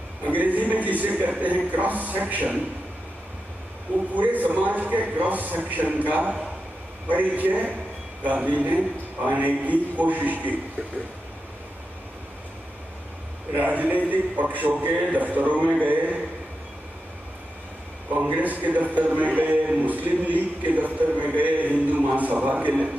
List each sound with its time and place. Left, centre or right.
0.3 s a man's voice: right
4.1 s a man's voice: right
13.5 s a man's voice: right
18.1 s a man's voice: right
20.2 s music: right